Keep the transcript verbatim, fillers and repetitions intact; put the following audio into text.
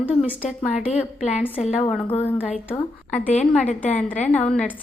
ಒಂದು ಮಿಸ್ಟೇಕ್ ಮಾಡಿ ಪ್ಲ್ಯಾಂಟ್ಸ್ ಎಲ್ಲ ಒಣಗೋಂಗಾಯಿತು. ಅದೇನು ಮಾಡಿದ್ದೆ ಅಂದರೆ, ನಾವು.